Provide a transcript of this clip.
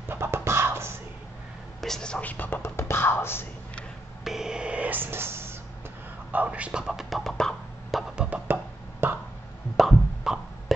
Policy. Business owners policy. Business owners.